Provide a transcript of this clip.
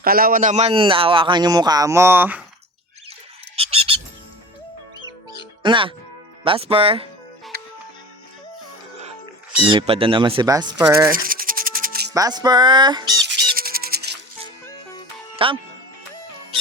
Kalawa naman, naawakan yung mukha mo. Ano? Basper? Lumipad na naman si Basper. Basper! Come!